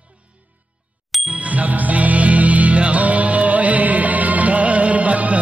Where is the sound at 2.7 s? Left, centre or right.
Right.